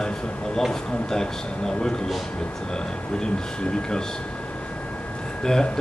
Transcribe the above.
I have a lot of contacts and I work a lot with industry because there.